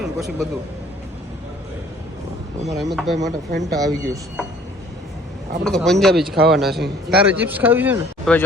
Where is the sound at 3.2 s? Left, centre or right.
Right.